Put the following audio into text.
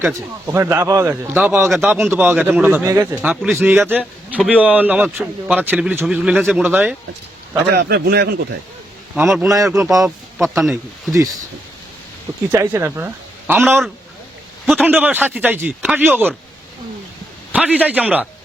গেছে। ওখানে দা পাওয়া গেছে? দা পাওয়া গেছে, দা পর্যন্ত পাওয়া গেছে। মোটা পুলিশ নিয়ে গেছে? হ্যাঁ, পুলিশ নিয়ে গেছে। ছবি আমার পাড়ার ছেলেপিলে ছবি তুলে নিয়েছে মোটা দায়ে। আচ্ছা, আপনার বোন এখন কোথায়? আমার বোনাইয়ের কোনো পাওয়া পাত্তা নেই, খুদিস। তো কি চাইছেন আপনারা? আমরা ওর প্রচন্ডভাবে শাস্তি চাইছি, ফাঁসি ওগর ফাঁসি চাইছি আমরা।